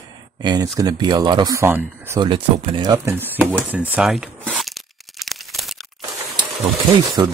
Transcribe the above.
And it's going to be a lot of fun. So let's open it up and see what's inside. Okay, so